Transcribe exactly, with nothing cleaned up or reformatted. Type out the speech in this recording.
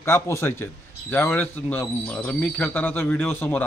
का पोसायचे आहेत? ज्यावेळेस म- म- रम्मी खेळतानाचा व्हिडिओ समोर.